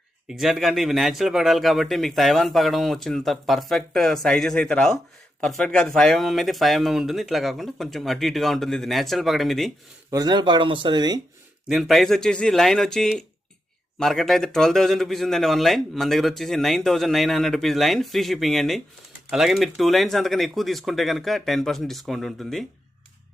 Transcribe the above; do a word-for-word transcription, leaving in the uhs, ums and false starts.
ఎగ్జాక్ట్గా అంటే ఇవి న్యాచురల్ పగడాలు కాబట్టి మీకు తైవాన్ పగడం వచ్చినంత పర్ఫెక్ట్ సైజెస్ అయితే రావు. పర్ఫెక్ట్గా అది ఫైవ్ ఎంఎం అయితే ఫైవ్ ఎంఎం ఉంటుంది. ఇట్లా కాకుండా కొంచెం అటు ఇటుగా ఉంటుంది. ఇది న్యాచురల్ పగడం, ఇది ఒరిజినల్ పగడం వస్తుంది. ఇది దీని ప్రైస్ వచ్చేసి లైన్ వచ్చి మార్కెట్లో అయితే twelve thousand rupees ఉందండి వన్ లైన్. మన దగ్గర వచ్చేసి nine thousand nine hundred rupees line, free shipping అండి. అలాగే మీరు టూ లైన్స్ అంతకన్నా ఎక్కువ తీసుకుంటే కనుక ten percent discount ఉంటుంది.